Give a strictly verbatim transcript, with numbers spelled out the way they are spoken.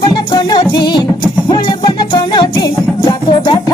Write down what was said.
না কোনো দিন, ভুলবো না কোনো দিন, যত ব্যথা।